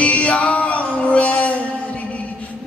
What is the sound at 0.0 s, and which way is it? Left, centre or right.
Music, left.